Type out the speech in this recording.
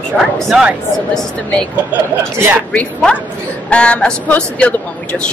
Sharks. Nice. So this is the Mako. This is the reef one. As opposed to the other one we just